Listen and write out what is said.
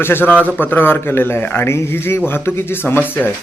प्रशासनाला जो पत्रव्यवहार केलेला आहे आणि ही जी वाहतुकीची समस्या आहे.